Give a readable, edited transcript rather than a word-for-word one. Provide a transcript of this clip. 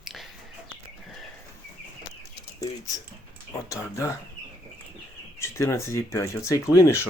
Дивіться. Отак, да? 14,5. Оцей клинишок.